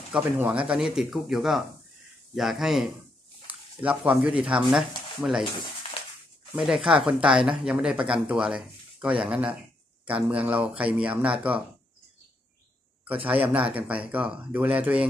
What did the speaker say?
ก็เป็นห่วงนะตอนนี้ติดคุกอยู่ก็ อยากให้ รับความยุติธรรมนะเมื่อไหร่ ไม่ได้ฆ่าคนตายนะยังไม่ได้ประกันตัวเลยก็อย่างนั้นนะ การเมืองเราใครมีอำนาจก็ใช้อำนาจกันไปก็ดูแลตัวเอง